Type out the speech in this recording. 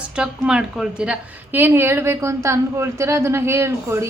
Stuck ಮಾಡ್ಕೊಳ್ತೀರಾ? ಏನು ಹೇಳಬೇಕು ಅಂತ ಅಂದ್ಕೊಳ್ತೀರಾ, ಅದನ್ನು ಹೇಳ್ಕೊಡಿ.